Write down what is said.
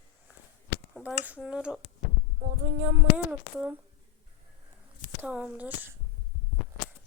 Ben şunları odun yanmayı unuttum. Tamamdır.